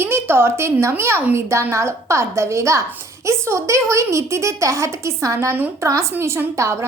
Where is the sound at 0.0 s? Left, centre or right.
Right.